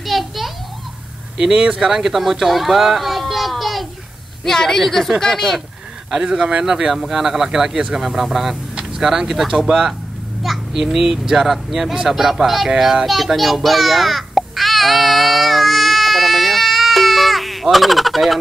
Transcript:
Ini sekarang kita mau coba. Ini Ade juga suka nih. Ade suka main Nerf ya, mungkin anak laki-laki ya suka main perang-perangan. Sekarang kita coba ini jaraknya bisa berapa? Kayak kita nyoba yang apa namanya? Oh ini kayak yang